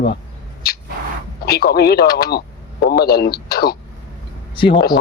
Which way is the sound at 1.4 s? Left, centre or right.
Left.